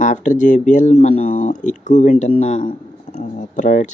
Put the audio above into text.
After JBL మనం ఎక్కువ వింటున్న ప్రోడక్ట్స్.